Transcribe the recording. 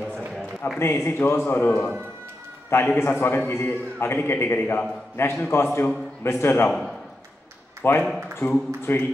अपने इसी जोश और तालियों के साथ स्वागत कीजिए अगली कैटेगरी का national costume mister round. 1 2 3।